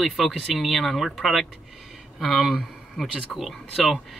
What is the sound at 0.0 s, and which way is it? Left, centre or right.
Speech, centre.